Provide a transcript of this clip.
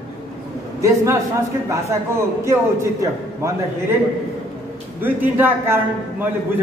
त्यसमा संस्कृत भाषाको के औचित्य भन्दाखेरि दुई तिनवटा कारण मैले बुझेको।